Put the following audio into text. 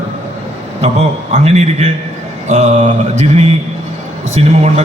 അപ്പോൾ അങ്ങനെ ഇരിക്കെ ജിതിൻ ഈ സിനിമ കൊണ്ട്.